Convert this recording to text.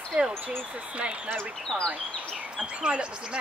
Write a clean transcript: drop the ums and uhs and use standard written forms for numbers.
Still Jesus made no reply, and Pilate was amazed.